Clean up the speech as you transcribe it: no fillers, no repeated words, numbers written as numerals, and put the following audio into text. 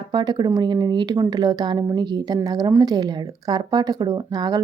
కార్పాటకుడు మునిగిన నీటిగుంటలో తాను మునిగి తన నగరమును తేలాడు. కార్పాటకుడు.